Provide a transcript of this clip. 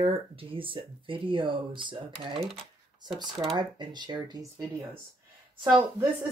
These videos, okay? Subscribe and share these videos. So this is